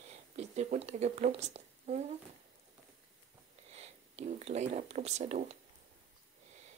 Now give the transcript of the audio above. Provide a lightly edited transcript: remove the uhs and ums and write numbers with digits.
Bist du runtergeplumpst? Hm? Du kleiner Plumpser, du.